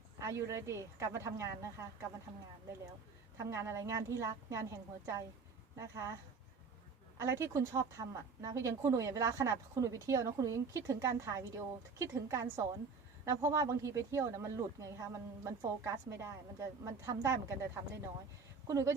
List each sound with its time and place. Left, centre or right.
0.2 s a woman's voice: right
3.3 s a woman's voice: right
7.2 s a woman's voice: right
18.7 s a woman's voice: right